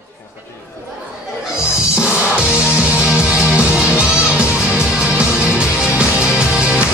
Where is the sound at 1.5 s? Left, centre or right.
Centre.